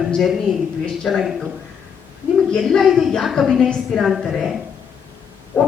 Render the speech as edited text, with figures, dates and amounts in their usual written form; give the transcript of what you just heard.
ನಮ್ಮ ಜರ್ನಿ ಹೇಗಿತ್ತು, ಎಷ್ಟು ಚೆನ್ನಾಗಿತ್ತು, ನಿಮಗೆಲ್ಲ ಇದೆ, ಯಾಕೆ ಅಭಿನಯಿಸ್ತೀರಾ ಅಂತಾರೆ.